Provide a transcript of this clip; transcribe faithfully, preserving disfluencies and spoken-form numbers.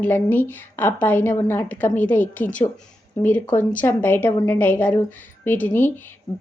ఆ పైన ఉన్న అటక మీద ఎక్కించు. మీరు కొంచెం బయట ఉండండి అయ్యగారు, వీటిని.